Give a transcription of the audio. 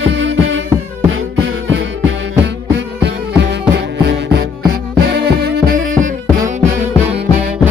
(no speech)